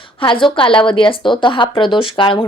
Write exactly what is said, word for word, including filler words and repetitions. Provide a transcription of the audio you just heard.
हा जो कालावधी असतो तो हा प्रदोष काळ म्हणून.